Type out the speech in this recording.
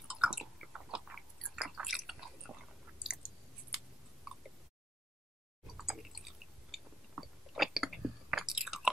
(no speech)